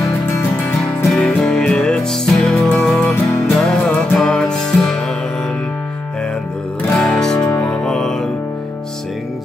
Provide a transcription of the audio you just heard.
Three hits to the heart, son, and the last one sings.